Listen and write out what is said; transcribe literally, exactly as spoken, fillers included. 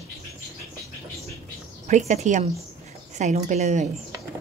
พริกกระเทียมใส่ลงไปเลย